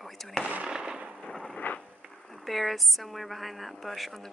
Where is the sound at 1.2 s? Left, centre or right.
Centre.